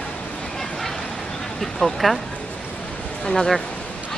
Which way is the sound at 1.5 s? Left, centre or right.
Centre.